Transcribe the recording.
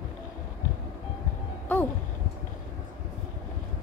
Oh.